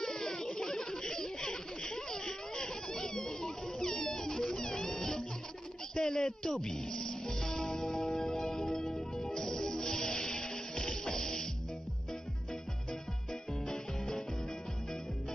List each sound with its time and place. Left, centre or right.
0.0 s a sound: centre
3.9 s music: centre
5.9 s speech: centre
9.3 s music: centre
13.7 s music: centre